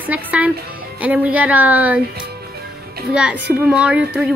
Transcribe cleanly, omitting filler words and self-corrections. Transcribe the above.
Next time. And then we got Super Mario 3.